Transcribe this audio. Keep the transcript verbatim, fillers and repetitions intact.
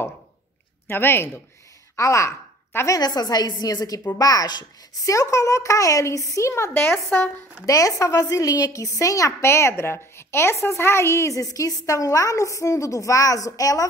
Tá vendo? Ah lá. Tá vendo essas raizinhas aqui por baixo? Se eu colocar ela em cima dessa, dessa vasilhinha aqui, sem a pedra, essas raízes que estão lá no fundo do vaso, ela